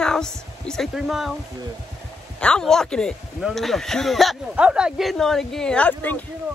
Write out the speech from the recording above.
House? You say 3 miles? Yeah. I'm walking it. No, no, no. Get on, get on. I'm not getting on again. I think.